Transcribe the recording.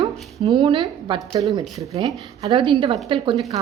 3 வத்தலும் வச்சுருக்கிறேன். அதாவது இந்த வத்தல் கொஞ்சம்.